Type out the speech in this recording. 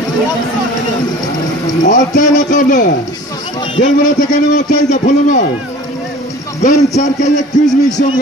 Altay lakablı. Dilmurod akaning Altayda pulini ol. Bir charka 200 ming so'm.